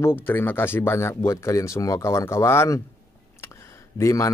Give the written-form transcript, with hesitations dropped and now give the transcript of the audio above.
Terima kasih banyak buat kalian semua kawan-kawan. Di mana.